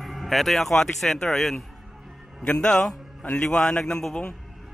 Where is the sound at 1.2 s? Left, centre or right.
Centre.